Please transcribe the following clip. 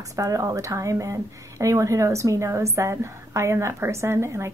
About it all the time, and anyone who knows me knows that I am that person, and I